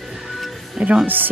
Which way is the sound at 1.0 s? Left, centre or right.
Right.